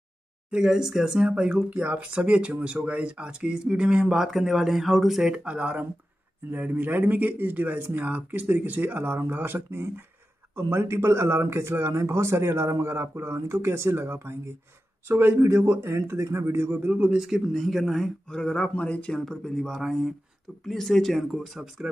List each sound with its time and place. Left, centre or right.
0.5 s speech: centre
4.2 s speech: centre
5.2 s speech: right
6.7 s speech: right
10.5 s speech: right
15.4 s speech: right
16.9 s speech: right
17.3 s speech: centre
18.3 s speech: centre
19.1 s speech: centre